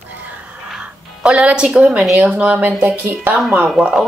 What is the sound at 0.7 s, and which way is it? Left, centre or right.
Music, centre.